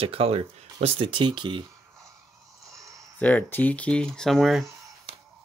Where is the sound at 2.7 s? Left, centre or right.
Right.